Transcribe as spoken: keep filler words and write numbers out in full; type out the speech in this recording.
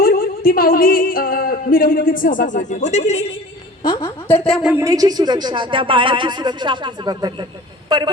ती माऊली अं, मिरवणुकीत सहभागी होते होते की नाही? हा? तर त्या महिलेची सुरक्षा, त्या बाळाची सुरक्षा आपली जबाबदारी. परभणी.